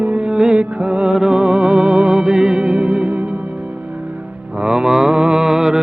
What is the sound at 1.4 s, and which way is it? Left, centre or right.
Music, right.